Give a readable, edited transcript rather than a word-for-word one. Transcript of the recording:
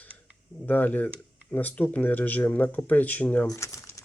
Далі наступний режим накопичення.